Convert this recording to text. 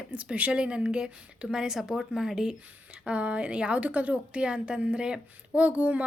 Specially ನನಗೆ ತುಂಬಾ support ಮಾಡಿ, ಯಾವುದಕ್ಕಾದ್ರೂ ಹೋಗ್ತೀಯಾ ಅಂತಂದರೆ ಹೋಗು.